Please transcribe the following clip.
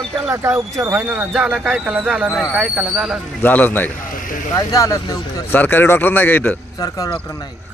त्याला काय उपचार व्हायना ना, झाला काय कला झाला नाही, काय कला झालाच नाही. झालंच नाही का? काही झालंच नाही उपचार. सरकारी डॉक्टर नाही का इथं? सरकार डॉक्टर नाही.